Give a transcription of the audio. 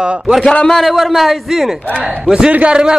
War kalamaanay war ma haysiine, wasiirka arrimaha.